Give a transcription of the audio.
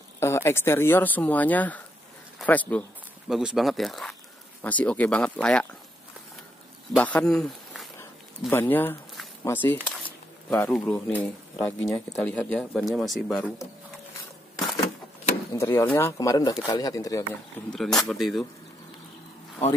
Eksterior semuanya fresh bro, bagus banget ya, masih oke banget, layak. Bahkan bannya masih baru bro, nih raginya kita lihat ya, bannya masih baru. Interiornya kemarin udah kita lihat interiornya seperti itu.